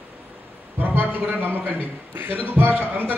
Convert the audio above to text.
పొరపాటును కూడా నమ్మకండి. తెలుగు భాష.